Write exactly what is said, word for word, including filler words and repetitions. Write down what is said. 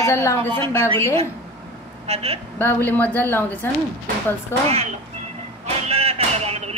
मजाले लाउँदैछन् बाबुले। हजुर, बाबुले मजाले लाउँदैछन् पिम्पल्सको। लगातार लगाउनु।